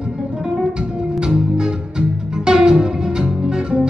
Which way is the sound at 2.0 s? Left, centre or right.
Right.